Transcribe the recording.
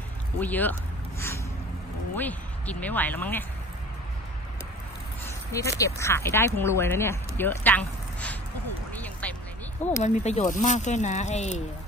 อุ้ยเยอะ โอ้ยกินไม่ไหวแล้วมั้งเนี่ย นี่ถ้าเก็บขายได้คงรวยแล้วเนี่ย เยอะจัง โอ้โห นี่ยังเต็มเลยนี่ เขาบอกมันมีประโยชน์มากด้วยนะไอ้